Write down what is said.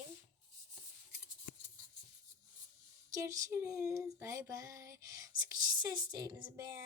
Görüşürüz. Bay bay. Sıkıcı seslerimizi beğen.